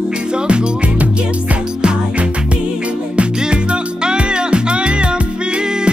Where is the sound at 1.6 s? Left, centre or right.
Right.